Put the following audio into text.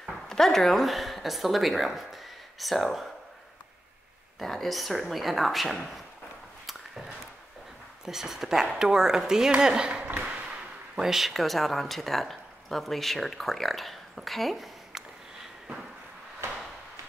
The bedroom as the living room. So that is certainly an option. This is the back door of the unit, which goes out onto that lovely shared courtyard. Okay.